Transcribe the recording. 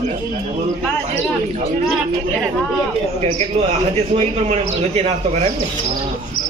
કેટલું આજે શું એ પ્રમાણે વચ્ચે નાસ્તો કરાય ને?